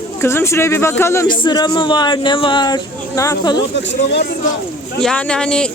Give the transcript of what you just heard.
Kızım, şuraya bir bakalım, sıra mı var, ne var? Ne yapalım? Sıra vardır da. Yani hani.